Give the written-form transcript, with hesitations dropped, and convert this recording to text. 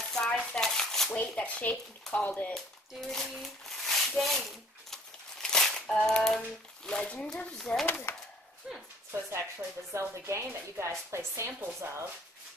Size, that weight, that shape, you called it. Duty game. Legend of Zelda. So it's actually the Zelda game that you guys play samples of.